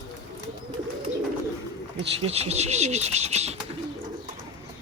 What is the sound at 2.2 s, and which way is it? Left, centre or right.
Speech, centre.